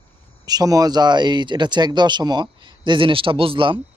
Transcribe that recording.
সময় যা এই এটা চেক দেওয়ার সময় যে জিনিসটা বুঝলাম।